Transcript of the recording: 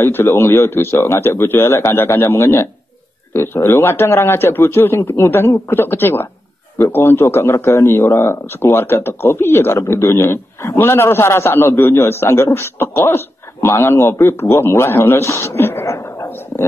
Ayu delok wong liya dosa, ngajak bojo elek kanca-kanca mengenyek. Dosa. Lho kadang ora ngajak bojo sing ngundang kecok kecewa. Mbek kanca gak ngregani ora sekeluarga teko piye karepe donya. Mulane harus rasakno donya, angger teko mangan ngopi buah mulai ngono.